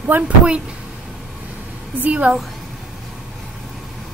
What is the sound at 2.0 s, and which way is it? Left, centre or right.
Speech, right.